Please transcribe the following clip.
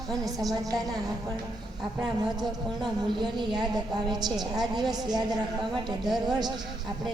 અને સમાનતાના આપણા મહત્વપૂર્ણ મૂલ્યોની યાદ અપાવે છે. આ દિવસ યાદ રાખવા માટે દર વર્ષ આપણે.